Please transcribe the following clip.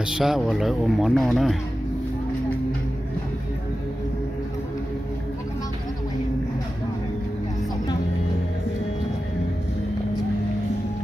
Sab uas lawv ua mov noj na.